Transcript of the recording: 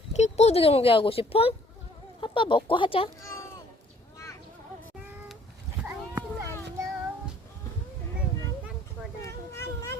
킥보드 경기 하고 싶어? 아빠 먹고 하자. 안녕.